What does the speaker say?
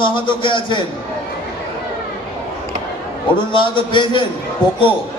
মাহাতো কে আছেন? অরুণ মাহাতো পেয়েছেন? পোকো।